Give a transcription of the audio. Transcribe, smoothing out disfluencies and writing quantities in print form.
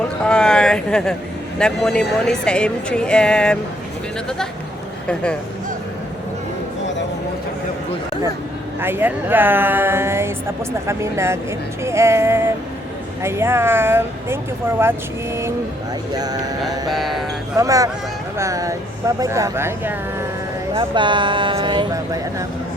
Car. Nagmuni-muni sa M3M. Ayan guys, tapos na kami nag M3M. Ayan, thank you for watching. Bye guys. Bye-bye. Mama, Bye-bye. Bye-bye ka. Bye guys. Bye-bye. Bye-bye anak.